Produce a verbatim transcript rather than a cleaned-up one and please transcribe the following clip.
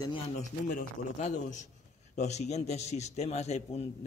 Tenían los números colocados los siguientes sistemas de,